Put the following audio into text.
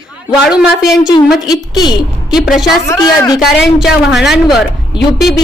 वाळू माफियांची हिंमत इतकी की प्रशासकीय अधिकाऱ्यांच्या वाहनांवर UP.